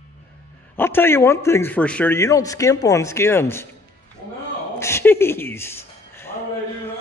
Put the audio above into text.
I'll tell you one thing's for sure, you don't skimp on skins. Well, no. Jeez. Why would I do that?